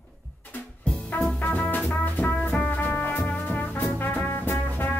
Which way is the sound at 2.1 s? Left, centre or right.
Left.